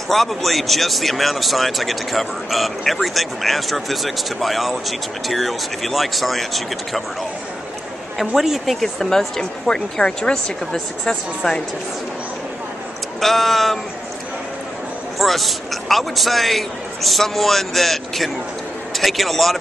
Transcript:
Probably just the amount of science I get to cover. Everything from astrophysics to biology to materials. If you like science, you get to cover it all. And what do you think is the most important characteristic of a successful scientist? For us, I would say someone that can take in a lot of